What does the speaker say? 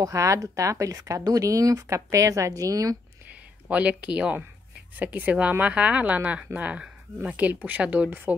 Forrado, tá? Pra ele ficar durinho, ficar pesadinho. Olha aqui, ó. Isso aqui você vai amarrar lá naquele puxador do